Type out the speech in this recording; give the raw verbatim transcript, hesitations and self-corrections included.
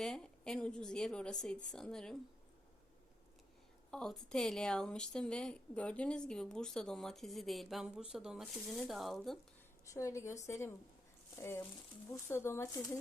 Ve en ucuz yer orasıydı sanırım. altı T L'ye almıştım ve gördüğünüz gibi Bursa domatesi değil. Ben Bursa domatesini de aldım. Şöyle göstereyim. Ee, Bursa domatesini